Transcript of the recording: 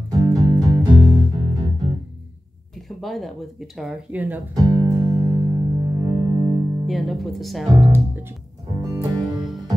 If you combine that with guitar, you end up with the sound that you.